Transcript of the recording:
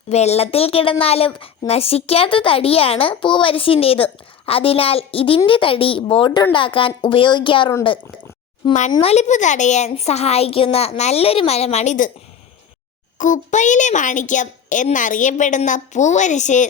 വെള്ളത്തിൽ കിടന്നാലും നശിക്കാത്ത തടിയാണ് പൂവരശിന്റേത്. അതിനാൽ ഇതിന്റെ തടി ബോട്ടുണ്ടാക്കാൻ ഉപയോഗിക്കാറുണ്ട്. മണ്ണൊലിപ്പ് തടയാൻ സഹായിക്കുന്ന നല്ലൊരു മരമാണിത്. കുപ്പയിലെ മാണിക്യം എന്നറിയപ്പെടുന്ന പൂവരശ്.